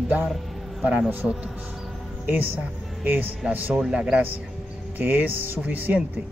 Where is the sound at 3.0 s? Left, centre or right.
Right.